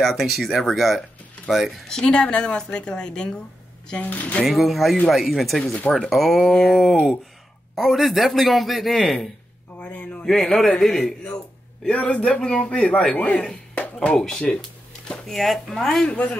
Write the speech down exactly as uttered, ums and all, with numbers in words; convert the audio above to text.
I think she's ever got. Like, she need to have another one so they could like dingle. Jane, dingle? How you like even take this apart? Oh, yeah. Oh, this definitely gonna fit then. Oh, I didn't know. You ain't know that, did it? Nope. Yeah, that's definitely gonna fit. Like what? Yeah. Oh shit. Yeah, mine wasn't.